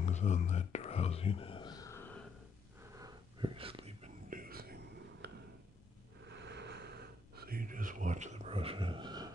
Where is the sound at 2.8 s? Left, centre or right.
Centre; by 5.3 s right.